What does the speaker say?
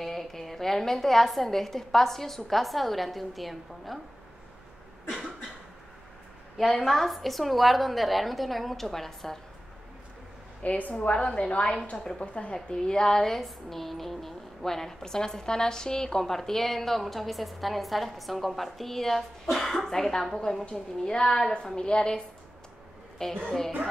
Que realmente hacen de este espacio su casa durante un tiempo, ¿no? Y además es un lugar donde realmente no hay mucho para hacer. Es un lugar donde no hay muchas propuestas de actividades, ni bueno, las personas están allí compartiendo, muchas veces están en salas que son compartidas, o sea que tampoco hay mucha intimidad, los familiares están